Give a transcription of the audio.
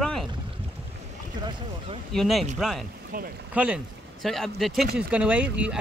Brian. Did I say what, sorry? Your name, Brian. Colin. Colin. So the tension's gone away.